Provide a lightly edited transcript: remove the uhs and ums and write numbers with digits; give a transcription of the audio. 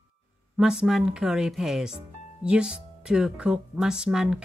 Massaman curry paste used to cook massaman.